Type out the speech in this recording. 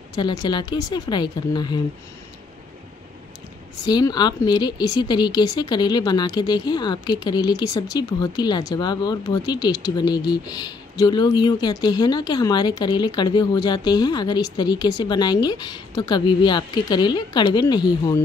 चला चला के इसे फ्राई करना है। सेम आप मेरे इसी तरीके से करेले बना के देखें, आपके करेले की सब्ज़ी बहुत ही लाजवाब और बहुत ही टेस्टी बनेगी। जो लोग यूँ कहते हैं ना कि हमारे करेले कड़वे हो जाते हैं, अगर इस तरीके से बनाएंगे तो कभी भी आपके करेले कड़वे नहीं होंगे।